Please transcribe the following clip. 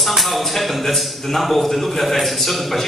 Somehow it happened that the number of the nucleotides in certain positions.